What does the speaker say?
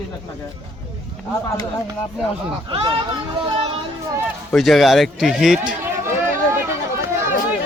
ওই জায়গায় আরেকটি হিট।